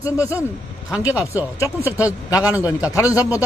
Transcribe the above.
쓴 것은 관계가 없어. 조금씩 더 나가는 거니까. 다른 사람보다.